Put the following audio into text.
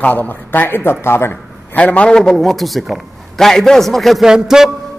Qaado marka qaacidaad qaadane, maxaa maalin walba laguma tusi karo. Qaacidadaas markaad fahamto.